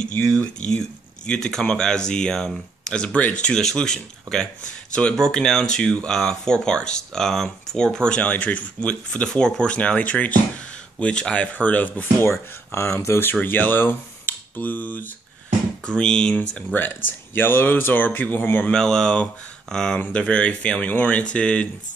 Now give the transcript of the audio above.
You have to come up as a bridge to the solution. Okay, so it broken down to four parts, four personality traits. For the four personality traits, which I've heard of before. Those who are yellow, blues, greens, and reds. Yellows are people who are more mellow. They're very family oriented.